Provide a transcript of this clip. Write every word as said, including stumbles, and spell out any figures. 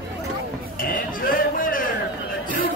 And your winner for the two.